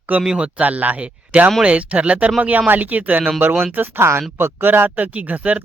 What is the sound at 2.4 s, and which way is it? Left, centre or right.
Speech, right.